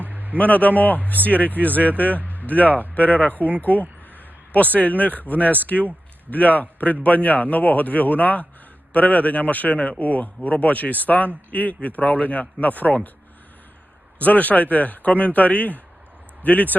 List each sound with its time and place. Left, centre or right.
0.0 s a sound: right
0.3 s a man's voice: left
2.1 s a sound: right
2.5 s a man's voice: left
3.3 s speech: right
4.5 s a man's voice: left
14.2 s a man's voice: left